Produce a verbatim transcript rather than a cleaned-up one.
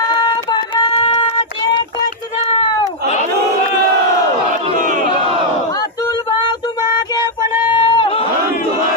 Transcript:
भागात एकच नाव, अतुल भाऊ, तुम आगे बढ़ो.